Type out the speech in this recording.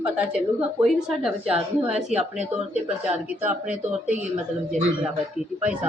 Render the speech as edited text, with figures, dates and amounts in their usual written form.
پتہ چلو گا۔ کوئی وی ساڈا وچار نہیں ہویا۔ اسیں اپنے طور تے پرچار کیتا، اپنے طور تے ہی ایہہ مطلب جت پراپت کیتی بھائی صاحب۔